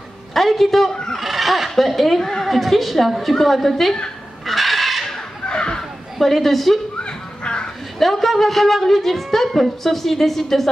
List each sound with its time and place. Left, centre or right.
0.3 s a woman's voice: centre
4.5 s chicken: centre
5.5 s a sound: left
6.1 s a woman's voice: centre
7.0 s music: left
8.0 s a woman's voice: centre